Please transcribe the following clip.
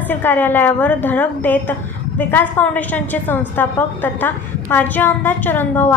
कार्यालयावर धडक देत विकास फाउंडेशनचे संस्थापक तथा माजी आमदार चरणभाऊ.